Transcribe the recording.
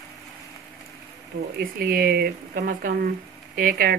तो इसलिए कम अज़ कम एक ऐड।